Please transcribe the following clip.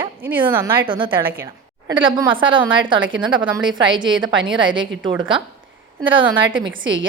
ഇനി ഇത് നന്നായിട്ടൊന്ന് തിളയ്ക്കണം. ഉണ്ടല്ലോ, അപ്പോൾ മസാല നന്നായിട്ട് തിളയ്ക്കുന്നുണ്ട്. അപ്പോൾ നമ്മൾ ഈ ഫ്രൈ ചെയ്ത പനീർ അതിലേക്ക് ഇട്ട് കൊടുക്കാം. എന്നിട്ട് അത് നന്നായിട്ട് മിക്സ് ചെയ്യുക.